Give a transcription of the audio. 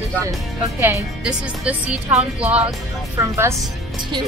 Okay, this is the Seatown vlog from bus 2.